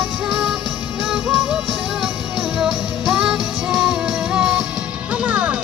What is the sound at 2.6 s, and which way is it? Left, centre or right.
Music, centre.